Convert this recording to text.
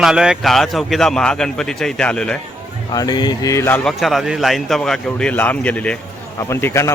आलो आहे काळा चौकीदार महागणपतीच्या इथे आलेलो आहे आणि ही लालबागच्या राजाची लाईन तर बघा केवढी लांब गेलेली आहे. आपण ठिकाणा.